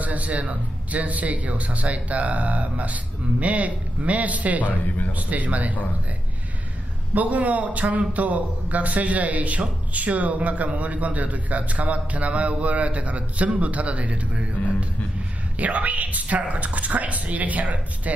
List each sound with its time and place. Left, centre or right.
0.0 s a man's voice: right
7.2 s a man's voice: right
15.5 s a man's voice: right